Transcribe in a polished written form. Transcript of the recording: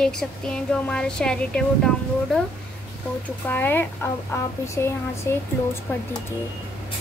देख सकते हैं जो हमारा शेयरइट है वो डाउनलोड हो चुका है। अब आप इसे यहाँ से क्लोज़ कर दीजिए।